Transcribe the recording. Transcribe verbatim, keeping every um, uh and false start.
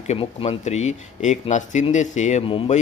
के मुख्यमंत्री एकनाथ शिंदे से मुंबई।